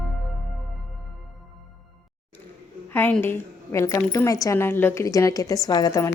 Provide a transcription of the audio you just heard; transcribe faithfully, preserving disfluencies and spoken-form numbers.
Hi అండి, welcome to my channel లోకి డిజైనర్కి అయితే స్వాగతం అండి.